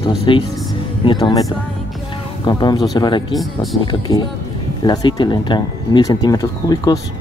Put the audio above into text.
6 Nm. Como podemos observar aquí, nos indica que el aceite le entran 1000 centímetros cúbicos.